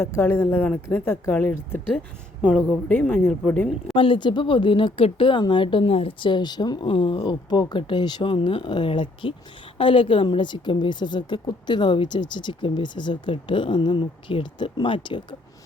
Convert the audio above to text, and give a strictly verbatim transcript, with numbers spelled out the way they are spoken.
തക്കാളി നല്ല കണക്കിന് തക്കാളി എടുത്തിട്ട് മുളക് പൊടി, മഞ്ഞൾപ്പൊടിയും മല്ലിച്ചപ്പ്, പുതിനൊക്കെ ഇട്ട് നന്നായിട്ടൊന്ന് അരച്ച ശേഷം ഉപ്പൊക്കെ ഇട്ട ശേഷം ഒന്ന് ഇളക്കി അതിലേക്ക് നമ്മുടെ ചിക്കൻ പീസസൊക്കെ കുത്തി നോവിച്ച് വെച്ച് ചിക്കൻ പീസസൊക്കെ ഇട്ട് ഒന്ന് മുക്കിയെടുത്ത് മാറ്റി വെക്കാം.